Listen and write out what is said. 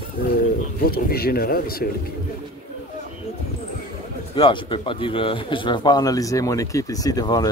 Votre avis général sur l'équipe? Là, je peux pas dire, je vais pas analyser mon équipe ici devant.